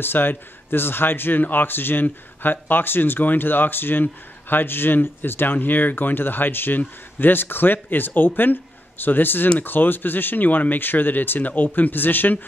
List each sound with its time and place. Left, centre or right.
0.0 s speech: left